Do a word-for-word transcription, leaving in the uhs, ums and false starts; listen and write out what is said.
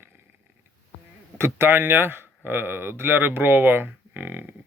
Питання е, для Реброва. М,